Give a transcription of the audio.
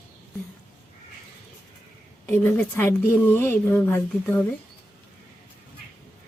এইভাবে সাইড দিয়ে নিয়ে এইভাবে ভাঁজ দিতে হবে।